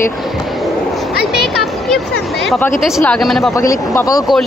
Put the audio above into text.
आज मेरे आपको क्यों पसंद है? पापा कितने चला के मैंने पापा के लिए, पापा को कोल्ड।